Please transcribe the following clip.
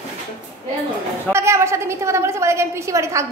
আগে আমার সাথে মিথ্যে কথা বলেছে, বলে আমি পিসি বাড়ি থাকবো।